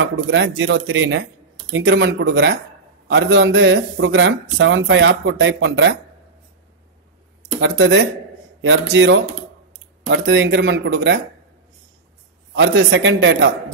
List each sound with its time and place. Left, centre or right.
0.0 s speech: right
7.6 s speech: right
12.5 s speech: right